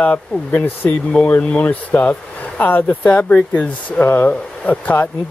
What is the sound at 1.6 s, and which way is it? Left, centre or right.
Speech, left.